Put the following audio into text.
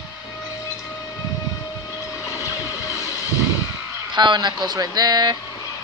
Power Knuckles right there.